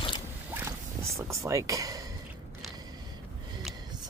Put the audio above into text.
This looks like